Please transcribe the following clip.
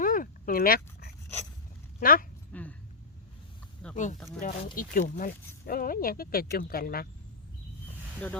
นี่ไหม เนาะ ดอก นี่ มันต้อง ดอกอีจุ่มมัน โอ้ยยังก็เกิดจุ่มกันมา ด